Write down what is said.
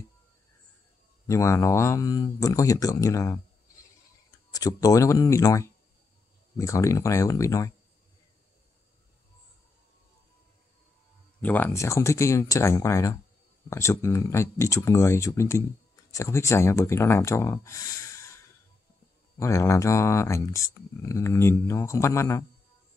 Nhưng mà nó vẫn có hiện tượng như là chụp tối nó vẫn bị noise. Mình khẳng định là con này vẫn bị noise. Nhiều bạn sẽ không thích cái chất ảnh của con này đâu. Bạn chụp đi chụp người, chụp linh tinh sẽ không thích ảnh bởi vì nó làm cho, có thể là làm cho ảnh nhìn nó không bắt mắt lắm.